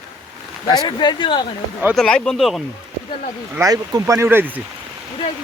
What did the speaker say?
Direct bell দিও এখানে। ও তো লাইভ বন্ধ এখন। কিতা লাগি? লাইভ কোম্পানি উঠাই দিছে। উঠাই।